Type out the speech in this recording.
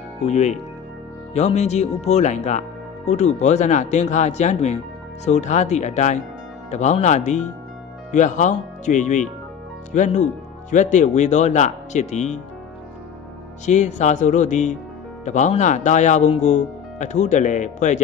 ဟူ၍ ယောမင်းကြီးဦးဖိုးလိုင်က ဥတုဘောဇနသင်္ခါကျမ်းတွင် ဆိုထားသည့်အတိုင်း တပေါင်းလသည် ရွက်ဟောင်းကြွေ၍ ရွက်နုရွက်သစ်ဝေသောလဖြစ်သည်။ ရှေးစာဆိုတို့သည် တပေါင်းလတာယာပုံကို အထူးတလဲဖွဲ့ကြ။